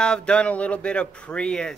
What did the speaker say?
I've done a little bit of pre.